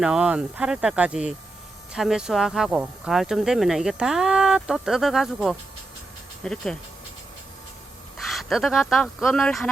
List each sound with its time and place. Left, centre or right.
0.0 s speech: centre
8.2 s speech: centre